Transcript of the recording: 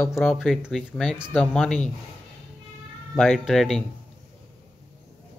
Profit, which makes the money by trading.